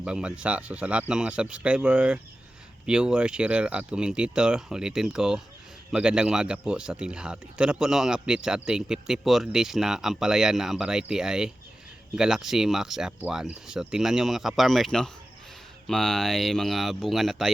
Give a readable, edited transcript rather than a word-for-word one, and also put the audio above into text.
Ibang bansa. So sa lahat ng mga subscriber, viewer, sharer at commentator, ulitin ko, magandang umaga po sa ating lahat. Ito na po, no, ang update sa ating 54 days na ampalaya na ang variety ay Galaxy Max F1. So tingnan nyo, mga ka-farmers, no, may mga bunga na tayo.